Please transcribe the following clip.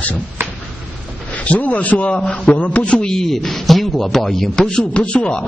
生。如果说我们不注意因果报应，不做。